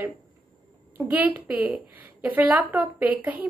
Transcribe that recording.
Gate पे या फिर लैपटॉप पे कहीं।